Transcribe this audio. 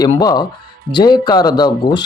ಎಂಬ ಜಯಕಾರದ ಘೋಷ.